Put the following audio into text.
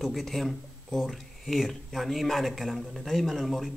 To get him or her. يعني إيه معنى الكلام ده؟ ان دايما المريض.